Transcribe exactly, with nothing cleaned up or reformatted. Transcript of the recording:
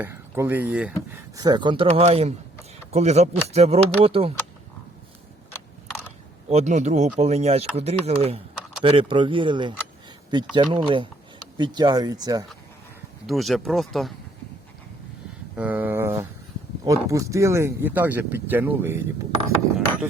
Коли її все контрогаємо, коли запустимо в роботу, одну другу полинячку дрізали, перепровірили, підтягнули, підтягується дуже просто. Е, Отпустили і також підтягнули і попустили. Тут.